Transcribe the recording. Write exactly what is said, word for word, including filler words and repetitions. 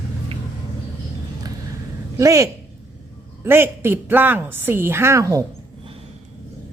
เลข เลขติดล่างสี่ห้าหก